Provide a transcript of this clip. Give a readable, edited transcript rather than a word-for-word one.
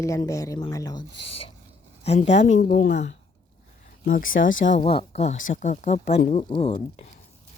Berry, mga lods. Ang daming bunga. Magsasawa ka sa kakapanood.